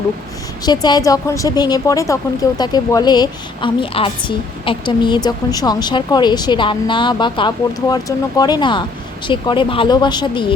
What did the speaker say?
সে চায় যখন সে ভেঙে পড়ে তখন কেউ তাকে বলে আমি আছি। একটা মেয়ে যখন সংসার করে সে রান্না বা কাপড় ধোয়ার জন্য করে না, সে করে ভালোবাসা দিয়ে।